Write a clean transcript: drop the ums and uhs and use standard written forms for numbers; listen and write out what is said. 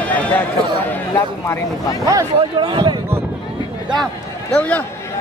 ଆଚ୍ଛା, ଛକା ମିଲଲା ବି ମାରି ନି ପାରଲା। ଯା, ଲେ ଯା।